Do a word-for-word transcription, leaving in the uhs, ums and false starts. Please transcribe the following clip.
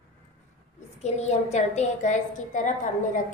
इसके लिए हम चलते हैं गैस की तरफ। हमने रखे।